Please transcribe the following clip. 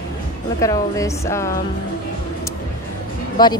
Look at all this body.